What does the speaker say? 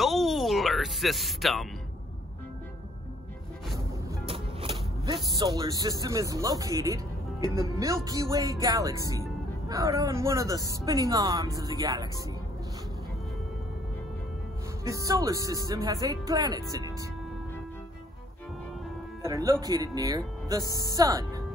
Solar system. This solar system is located in the Milky Way galaxy, out on one of the spinning arms of the galaxy. This solar system has 8 planets in it that are located near the sun.